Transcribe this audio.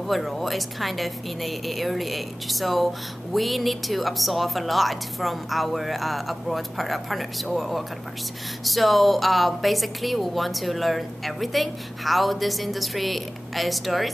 Overall, is kind of in a early age, so we need to absorb a lot from our abroad partners or counterparts. So basically, we want to learn everything, how this industry starts.